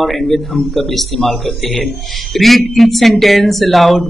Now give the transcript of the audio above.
And with हम कब इस्तेमाल करते हैं। Read each sentence aloud.